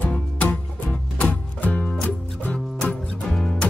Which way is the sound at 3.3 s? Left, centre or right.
Centre.